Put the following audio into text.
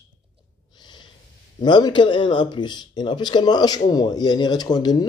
مع من كان Na plus؟ Na plus كان مع HO moins، يعني غتكون عنده.